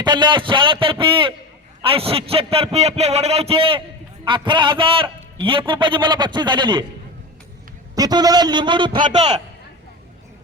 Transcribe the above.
इथल्या शाळातर्फे आणि शिक्षक तर्फे आपल्या वडगावचे 11,001 रुपयाची मला बक्षीस झालेली आहे. तिथून दादा लिंबोडी फाटा.